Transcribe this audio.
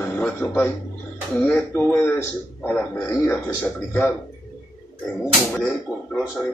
En nuestro país, y esto obedece a las medidas que se aplicaron en un momento de control sanitario.